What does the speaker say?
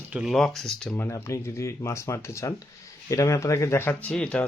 একটু lock system, মানে আপনি যদি মাছ মারতে চান, এটা আমি আপনাদেরকে দেখাচ্ছি। এটা।